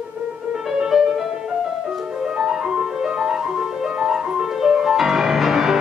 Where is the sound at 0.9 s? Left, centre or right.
Centre.